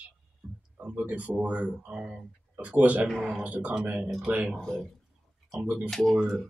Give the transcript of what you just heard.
I'm looking forward. Of course, everyone wants to come in and play, but I'm looking forward.